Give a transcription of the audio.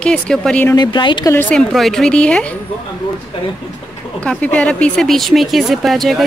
इसके ऊपर इन्होंने ब्राइट कलर से एम्ब्रॉयडरी दी है, काफ़ी प्यारा पीस है। बीच में एक ये जिप आ जाएगा।